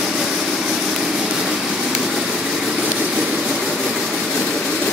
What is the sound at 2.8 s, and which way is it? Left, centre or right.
Vehicle, right.